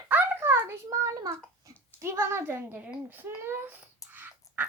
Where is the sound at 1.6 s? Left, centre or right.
Right.